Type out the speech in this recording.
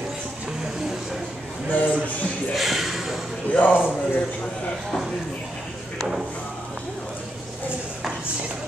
No shit. We all know that.